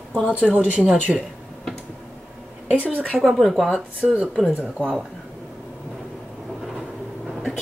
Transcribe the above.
刮到最后就陷下去了。哎，是不是开关不能刮？是不是不能整个刮完啊？